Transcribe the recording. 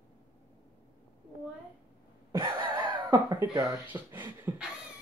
What? Oh my gosh.